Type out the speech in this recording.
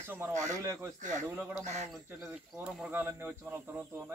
మనం అడవులేకి వస్తే అడవులో కూడా మనం ఉంచలేదు, క్రూర మృగాలన్నీ వచ్చి మనం తరుముతూ ఉన్నాయి.